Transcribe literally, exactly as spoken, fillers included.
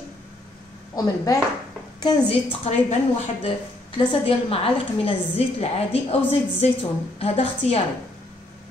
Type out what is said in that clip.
ومن بعد كنزيد تقريبا واحد ثلاثة ديال المعالق من الزيت العادي أو زيت الزيتون، هذا اختياري.